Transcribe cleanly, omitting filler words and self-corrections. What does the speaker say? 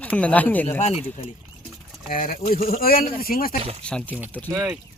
নামিয়ে না। পানি দি খালি। আর ওই ওই শিং মাছ। শান্তি মতো।